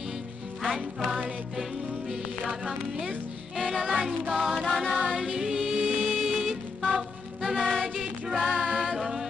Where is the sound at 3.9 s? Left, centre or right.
Centre.